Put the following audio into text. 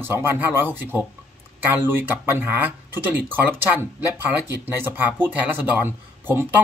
2566 การลุยกับปัญหาทุจริตคอร์รัปชันและภารกิจในสภาผู้แทนราษฎรผมต้อง